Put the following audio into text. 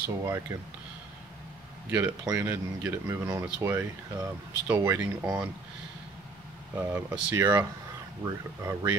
So I can get it planted and get it moving on its way. Still waiting on a Sierra.